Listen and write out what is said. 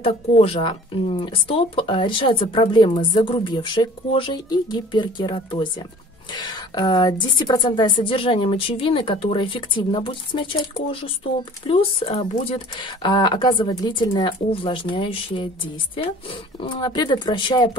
Это кожа стоп, решаются проблемы с загрубевшей кожей и гиперкератозе. 10% содержание мочевины, которое эффективно будет смягчать кожу стоп, плюс будет оказывать длительное увлажняющее действие, предотвращая